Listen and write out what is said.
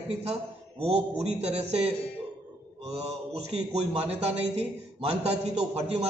था, वो पूरी तरह से उसकी कोई मान्यता नहीं थी। मान्यता थी तो फर्जी।